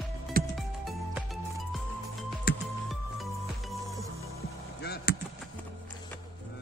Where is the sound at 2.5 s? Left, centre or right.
Left.